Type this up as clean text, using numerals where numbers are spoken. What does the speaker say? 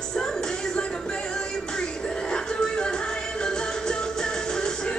Some days like I'm barely breathing. After we were high and the love don't die was you.